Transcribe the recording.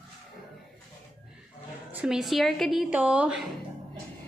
So, may CR ka dito.